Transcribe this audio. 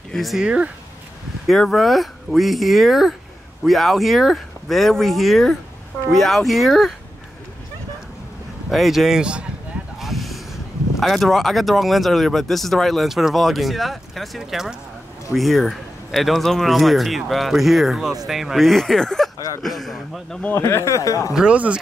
He's here. Here, bruh. We here. We out here. Man, we here. We out here. Hey, James. I got the wrong lens earlier, but this is the right lens for the vlogging. Can I see that? Can I see the camera? We here. Hey, don't zoom in on my teeth, bro. We here. A little stain right now. We here. I got grills on. No more. Grills is